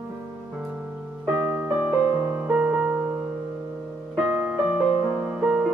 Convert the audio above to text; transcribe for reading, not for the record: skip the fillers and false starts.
(no speech)